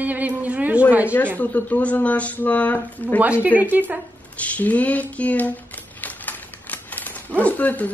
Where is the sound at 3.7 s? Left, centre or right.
Right.